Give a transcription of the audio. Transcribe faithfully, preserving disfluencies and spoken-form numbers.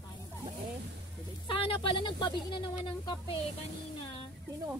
Eh, Sana pala nagpabili na naman ng kape kanina. Sino?